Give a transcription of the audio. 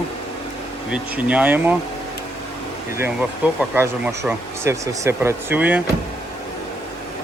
Відчиняємо. Йдемо в авто, покажемо, що все працює.